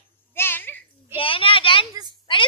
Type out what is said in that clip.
Then when